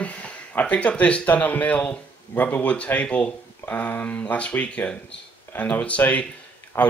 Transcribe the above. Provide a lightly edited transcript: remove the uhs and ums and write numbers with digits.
I picked up this Dunelm Mill rubberwood table last weekend, and I would say I